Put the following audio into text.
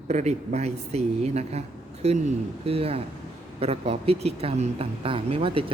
ประดิษฐ์บายศรีนะคะ ขึ้นเพื่อประกอบพิธีกรรมต่างๆ ไม่ว่าแต่จะ